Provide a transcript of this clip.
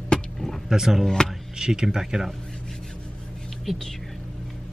That's not a lie. She can back it up. It's true.